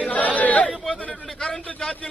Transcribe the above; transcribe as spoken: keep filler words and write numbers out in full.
పెరిగిపోతున్నటువంటి current ఛార్జీలు.